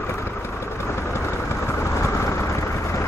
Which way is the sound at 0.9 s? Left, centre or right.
Left.